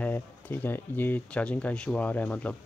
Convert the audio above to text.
है, ठीक है। ये चार्जिंग का इशू आ रहा है, मतलब।